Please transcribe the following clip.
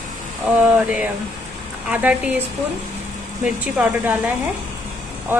और आधा टीस्पून मिर्ची पाउडर डाला है। और